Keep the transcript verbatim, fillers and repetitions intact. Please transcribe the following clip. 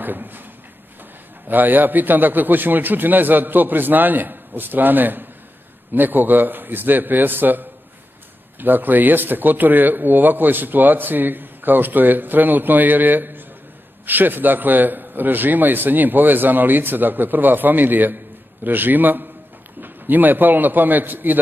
A ja pitam, dakle, hoćemo li čuti najzad to priznanje od strane nekoga iz D P S-a? Dakle, jeste, Kotor je u ovakvoj situaciji kao što je trenutno, jer je šef, dakle, režima i sa njim povezana lica, dakle, prva familija režima, njima je palo na pamet i da